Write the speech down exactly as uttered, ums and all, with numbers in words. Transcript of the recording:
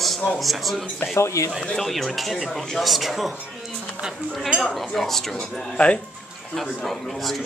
Settlement. I thought you, I thought you were a kid. They brought you a straw. They have brought me a straw. Eh? They have brought me a straw.